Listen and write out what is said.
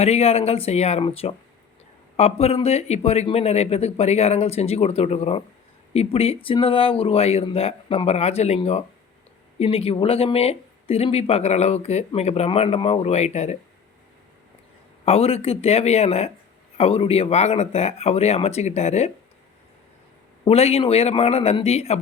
பரிகாரங்கள் செய்ய ஆரம்பித்தோம். அப்போ இருந்து இப்போ வரைக்குமே நிறைய பேர்த்துக்கு பரிகாரங்கள் செஞ்சு கொடுத்துட்ருக்குறோம். இப்படி சின்னதாக உருவாகியிருந்த நம்ம ராஜலிங்கம் இன்றைக்கி உலகமே திரும்பி பார்க்குற அளவுக்கு மிக பிரம்மாண்டமாக உருவாகிட்டார். அவருக்கு தேவையான அவருடைய வாகனத்தை அவரே அமைச்சிக்கிட்டார். உலகின் உயரமான நந்தி.